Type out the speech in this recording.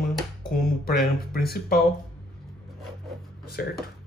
Como preamp principal, certo?